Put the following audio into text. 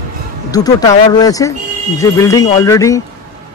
দুটো টাওয়ার রয়েছে, যে বিল্ডিং অলরেডি।